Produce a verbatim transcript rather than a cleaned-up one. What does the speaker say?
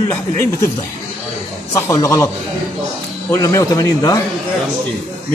العين بتفضح، صح ولا غلط؟ قلنا مية وتمانين ده. ده ميتين.